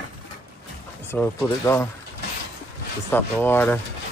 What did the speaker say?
So we put it down to stop the water.